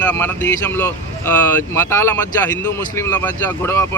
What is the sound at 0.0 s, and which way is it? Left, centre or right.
Speech, centre.